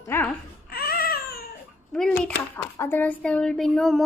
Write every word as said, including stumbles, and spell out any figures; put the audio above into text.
Now, we'll eat half half. Otherwise there will be no more.